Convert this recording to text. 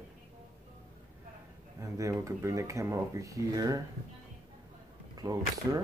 And then we can bring the camera over here closer.